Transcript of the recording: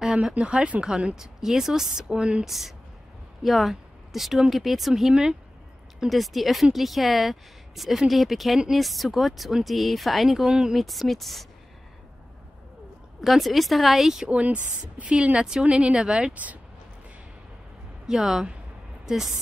noch helfen kann. Und Jesus und ja, das Sturmgebet zum Himmel und das öffentliche Bekenntnis zu Gott und die Vereinigung mit ganz Österreich und vielen Nationen in der Welt, ja, das.